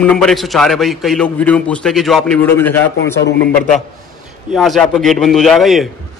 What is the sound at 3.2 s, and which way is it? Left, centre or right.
Speech, left.